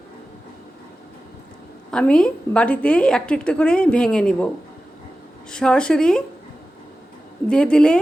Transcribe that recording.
আমি বাটিতে একটা একটা করে ভেঙে নিব। সরাসরি দিয়ে দিলে।